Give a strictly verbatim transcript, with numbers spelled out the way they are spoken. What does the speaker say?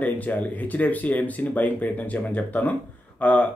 ఏం చేయాలి? HDFC ఏఎంసీని buying ప్రయత్నం చేయమని చెప్తాను.